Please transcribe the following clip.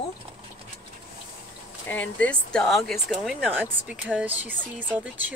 And this dog is going nuts because she sees all the children.